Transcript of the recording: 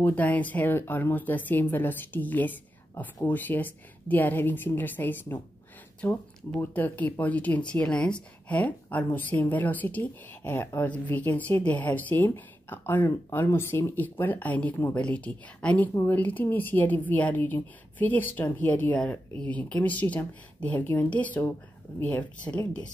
Both the ions have almost the same velocity? Yes, of course, yes. They are having similar size? No. So both the K positive and Cl ions have almost same velocity, or we can say they have same, almost same equal ionic mobility. Ionic mobility means here if we are using physics term, here you are using chemistry term. They have given this, so we have to select this.